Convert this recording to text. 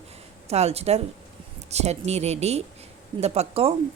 தாளிச்சிட்டா chutney ready. இந்த பக்கம்.